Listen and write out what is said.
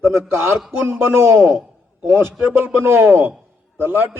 તમે કારકુન બનો, કોન્સ્ટેબલ બનો, તલાટી.